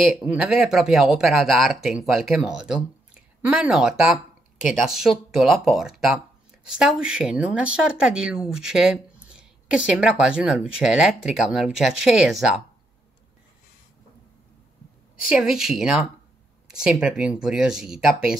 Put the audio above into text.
Una vera e propria opera d'arte in qualche modo, ma nota che da sotto la porta sta uscendo una sorta di luce che sembra quasi una luce elettrica, una luce accesa. Si avvicina, sempre più incuriosita, pensa.